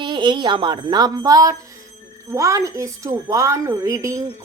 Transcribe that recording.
এই আমার number, 1:1 reading.